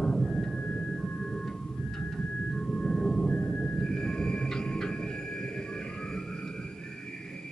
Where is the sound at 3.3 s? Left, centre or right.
Left.